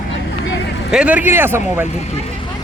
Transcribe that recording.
ए धर की रे असा मोबाईल धर की.